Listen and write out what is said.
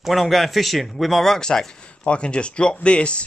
When I'm going fishing with my rucksack, I can just drop this